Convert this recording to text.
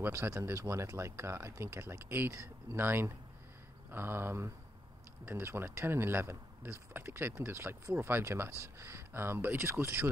Website, and there's one at like I think at like 8, 9, then there's one at 10 and 11. I think there's like 4 or 5 Jamaats, but it just goes to show.